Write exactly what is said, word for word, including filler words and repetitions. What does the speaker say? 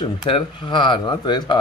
Him head hard. Not head hard.